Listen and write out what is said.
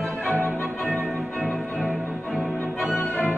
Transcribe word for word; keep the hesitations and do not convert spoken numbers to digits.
(no speech)